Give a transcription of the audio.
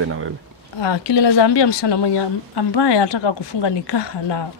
Na wewe. Kile naweza ambia msichana mwenye ambaye anataka kufunga nikaha na.